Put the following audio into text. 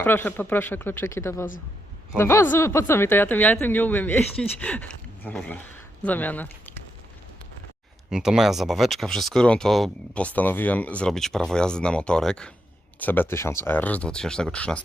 Proszę, poproszę kluczyki do wozu. Do wozu? Po co mi to? Ja tym nie umiem jeździć. Dobra. Zamiana. No to moja zabaweczka, przez którą to postanowiłem zrobić prawo jazdy na motorek CB1000R z 2013.